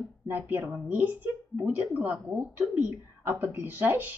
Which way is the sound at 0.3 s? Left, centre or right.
Right.